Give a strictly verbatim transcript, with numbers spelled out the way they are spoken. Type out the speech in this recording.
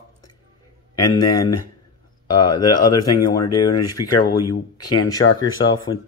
And then uh, the other thing you wanna do, and just be careful, you can shock yourself with